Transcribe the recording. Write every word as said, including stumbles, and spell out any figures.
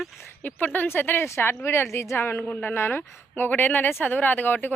ఇప్పటి నుంచి అయితే నేను షార్ట్ వీడియోలు తీద్దాం అనుకుంటున్నాను. ఇంకొకటి ఏంటంటే చదువు రాదు కాబట్టి.